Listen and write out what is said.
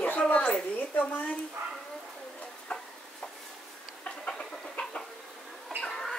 Solo pedito, Mari.